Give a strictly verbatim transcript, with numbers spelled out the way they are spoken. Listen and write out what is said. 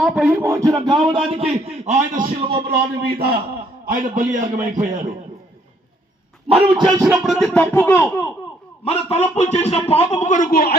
పాప విమోచన కావడానికి ఆయన శిలువ మ్రాను మీద ఆయన బలియాగమైపోయారు. మనము చేసిన ప్రతి తప్పుకు, మన తలంపులు చేసిన పాపము కొరకు.